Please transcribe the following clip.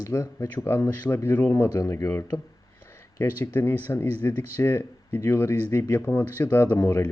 Ve çok anlaşılabilir olmadığını gördüm. Gerçekten insan izledikçe, videoları izleyip yapamadıkça daha da morali